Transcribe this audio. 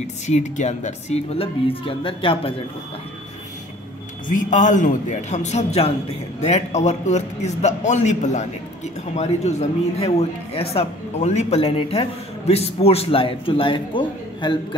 Seed के अंदर, seed मतलब बीज के अंदर क्या प्रेजेंट होता है। We all know that, हम सब जानते हैं, that our earth is the only planet, कि हमारी जो ज़मीन है वो एक ऐसा ओनली प्लानेट है which supports life, जो लाइफ को हेल्प।